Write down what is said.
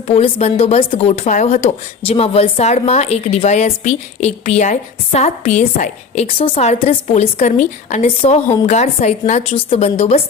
Police બંદોબસ્ત ગોઠવાયો હતો, જેમાં વલસાડમાં એક ડીવાયએસપી, એક પીઆઈ, 7 પીએસઆઈ, 137 પોલીસકર્મી અને 100 હોમગાર્ડ સહિતના ચુસ્ત બંદોબસ્ત.